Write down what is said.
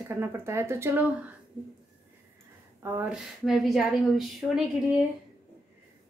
करना पड़ता है। तो चलो, और मैं भी जा रही हूँ अभी सोने के लिए।